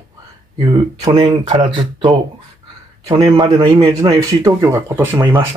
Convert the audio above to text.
いう、去年からずっと、去年までのイメージの FC 東京が今年もいました。